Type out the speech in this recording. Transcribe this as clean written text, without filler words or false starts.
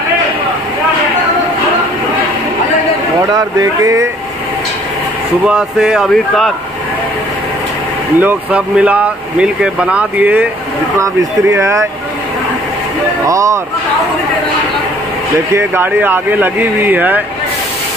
Order देके सुबह से अभी तक लोग सब मिल के बना दिए जितना मिस्त्री है। और देखिए गाड़ी आगे लगी हुई है।